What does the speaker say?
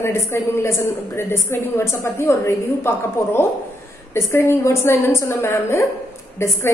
Describing lesson, describing வேர்ட்ஸை பற்றி ஒரு review பார்க்க போகிறோம். டிஸ்கிரைபிங் வேர்ட்ஸ்னா என்னன்னு சொன்ன மேம்.